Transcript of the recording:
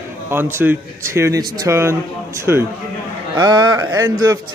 On to Tyranids turn 2. End of